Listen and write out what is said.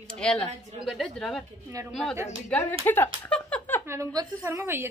Yalla. Dhungadhee jira bara. Moo diggaamee fita. Na dhungattu sarma fayyada.